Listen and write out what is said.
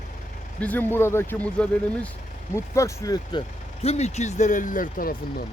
Bizim buradaki mücadelemiz mutlak surette tüm İkizdereliler tarafından.